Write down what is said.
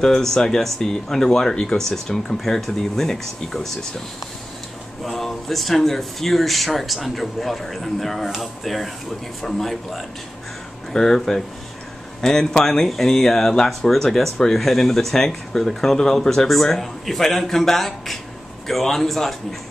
Does, I guess, the underwater ecosystem compare to the Linux ecosystem? Well, this time there are fewer sharks underwater than there are out there looking for my blood. Right? Perfect. And finally, any last words, I guess, before you head into the tank for the kernel developers everywhere? So, if I don't come back, go on without me.